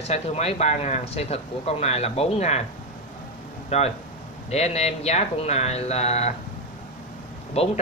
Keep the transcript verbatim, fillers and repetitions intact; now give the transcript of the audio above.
Size thư máy ba ngàn, size thực của con này là bốn ngàn. Rồi để anh em giá con này là bốn trăm.